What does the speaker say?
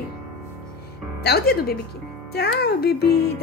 চাও দিয়ে দো বেবিকে, চাও বেবি।